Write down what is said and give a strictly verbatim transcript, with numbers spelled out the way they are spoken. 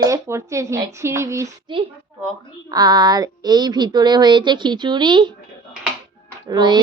পড়ছে ঝিরঝিরি বৃষ্টি। আর এই ভিতরে হয়েছে খিচুড়ি। রয়ে।